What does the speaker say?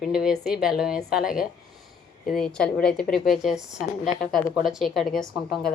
పిండి వేసి బెల్లం వేసి అలాగే ఇది చలివిడి అయితే ప్రిపేర్ చేస్తానండి. అక్కడికి అది కూడా చేయి కడిగేసుకుంటాం కదా.